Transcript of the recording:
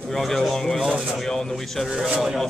We all get along well, and we all know each other off.